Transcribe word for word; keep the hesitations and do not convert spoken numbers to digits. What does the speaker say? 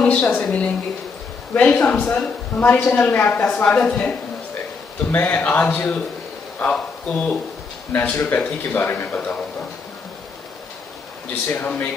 मिश्रा से मिलेंगे। Welcome sir, हमारे चैनल में आपका स्वागत है। नमस्ते। तो मैं आज आपको नेचुरोपैथी के बारे में बताऊंगा, जिसे हम एक।